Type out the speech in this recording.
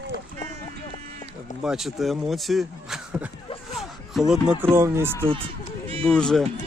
Бачите емоції. Холоднокровність тут дуже.